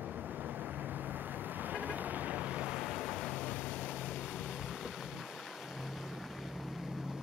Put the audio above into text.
(no speech)